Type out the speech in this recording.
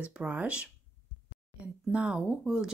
Brush. And now we will